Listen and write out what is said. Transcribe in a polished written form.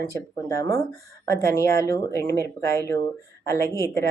చెప్పుకుందాము. ధనియాలు, ఎండుమిరపకాయలు, అలాగే ఇతర.